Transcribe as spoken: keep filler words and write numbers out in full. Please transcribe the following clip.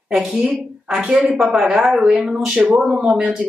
É que aquele papagaio, ele não chegou no momento.